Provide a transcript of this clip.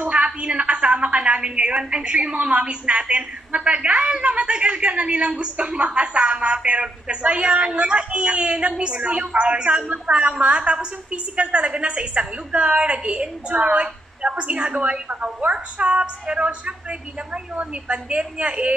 So happy na nakasama ka namin ngayon. I'm sure yung mga mommies natin, matagal na matagal ka na nilang gustong makasama. Pero because of Kaya nga eh, na-miss ko yung sama-sama. Tapos yung physical talaga nasa isang lugar, nag enjoy. Tapos ginagawa yung mga workshops. Pero syempre, bilang ngayon, may pandemya eh.